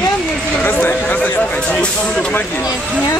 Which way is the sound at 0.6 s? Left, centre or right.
Left.